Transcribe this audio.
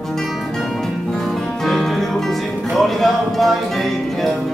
Take the use in calling out my name.